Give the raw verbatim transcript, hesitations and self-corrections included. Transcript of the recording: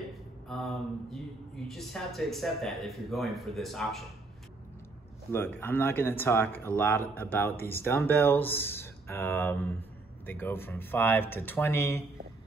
Um, you, you just have to accept that if you're going for this option. Look, I'm not gonna talk a lot about these dumbbells. Um, they go from five to twenty.